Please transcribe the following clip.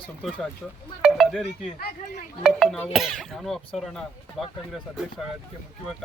ಸಂತೋಷ ಆಯಿತು. ಅದೇ ರೀತಿ ಇವತ್ತು ನಾನು ಅಪ್ಸರಣ್ಣ ಬ್ಲಾಕ್ ಕಾಂಗ್ರೆಸ್ ಅಧ್ಯಕ್ಷ ಆಗೋದಕ್ಕೆ ಮುಖ್ಯವಾಗಿ.